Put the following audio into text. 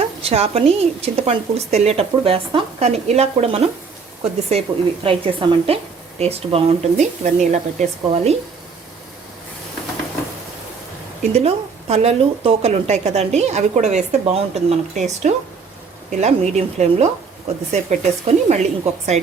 చేపని చింతపండు పులుసు తెల్లేటప్పుడు వేస్తాం, కానీ ఇలా కూడా మనం కొద్దిసేపు ఇవి ఫ్రై చేసామంటే టేస్ట్ బాగుంటుంది. ఇవన్నీ ఇలా పెట్టేసుకోవాలి. ఇందులో తలలు తోకలు ఉంటాయి కదండి, అవి కూడా వేస్తే బాగుంటుంది మనకు టేస్ట్. ఇలా మీడియం ఫ్లేమ్లో కొద్దిసేపు పెట్టేసుకొని మళ్ళీ ఇంకొక సైడ్.